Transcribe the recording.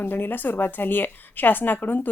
नोंदणीला सुरुवात झाली आहे. शासनाकडून.